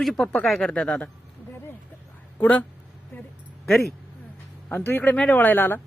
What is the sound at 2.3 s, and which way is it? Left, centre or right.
Speech, left.